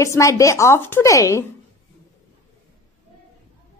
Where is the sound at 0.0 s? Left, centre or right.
Centre.